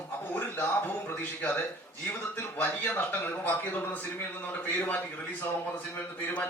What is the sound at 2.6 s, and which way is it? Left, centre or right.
A man's voice, left.